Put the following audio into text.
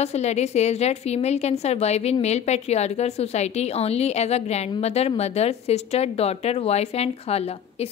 Suleri says that female can survive in male patriarchal society only as a grandmother, mother, sister, daughter, wife and khala.